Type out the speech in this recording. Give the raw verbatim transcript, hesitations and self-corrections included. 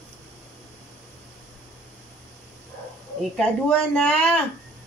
Ikadua na.